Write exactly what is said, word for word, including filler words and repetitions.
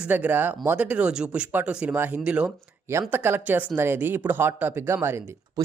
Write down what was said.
దగ్గర మొదటి రోజు పుష్ప టూ సినిమా హిందీలో ఎంత కలెక్ట్ చేస్తుందనేది ఇప్పుడు హాట్ టాపిక్గా మారింది.